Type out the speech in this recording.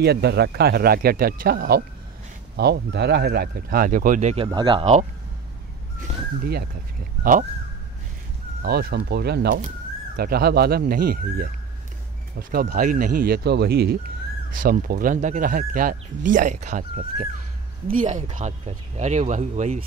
ये रखा है राकेट। अच्छा आओ आओ, धरा है राकेट। हाँ देखो, देखे भगा, आओ दिया करके, आओ आओ संपूर्ण आओ। कटहा बालम नहीं है ये, उसका भाई नहीं, ये तो वही संपूर्ण लग रहा है। क्या दिया एक हाथ करके, दिया एक हाथ करके। अरे वही वही।